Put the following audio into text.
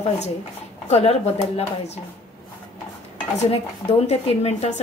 पाहिजे, कलर बदलला पाहिजे. अजून एक 2 ते 3 मिनिटांसाठी.